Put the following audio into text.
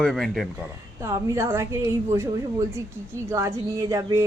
Maintain করা। তা আমি দাদাকে এই বসে বসে বলছি কি কি গাছ নিয়ে যাবে।